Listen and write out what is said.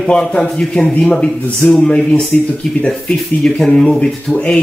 Important, you can dim a bit the zoom, maybe instead to keep it at 50 you can move it to